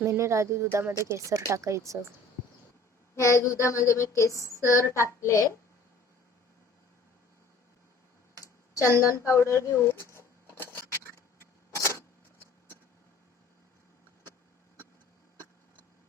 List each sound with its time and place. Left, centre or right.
0.0 s speech: right
3.2 s a woman's voice: left
8.4 s a sound: left